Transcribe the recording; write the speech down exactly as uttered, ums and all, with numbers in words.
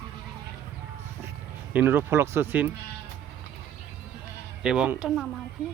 Enrofloxacin এবং। নামা ওখানে।